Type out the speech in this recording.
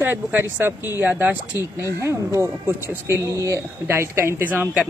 शायद बुखारी साहब की यादाश्त ठीक नहीं है, उनको कुछ उसके लिए डाइट का इंतजाम करना।